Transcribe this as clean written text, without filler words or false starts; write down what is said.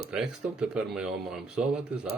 Текстом. Тепер ми його можемо совати за.